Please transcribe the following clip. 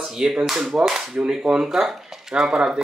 ये pencil box unicorn का, यहाँ पर आप।